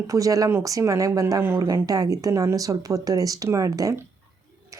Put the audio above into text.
ಪೂಜೆ ಎಲ್ಲ ಮುಗಿಸಿ ಮನೆಗೆ ಬಂದಾಗ 3 ಗಂಟೆ ಆಗಿತ್ತು. ನಾನು ಸ್ವಲ್ಪ ಹೊತ್ತು ರೆಸ್ಟ್ ಮಾಡಿದೆ.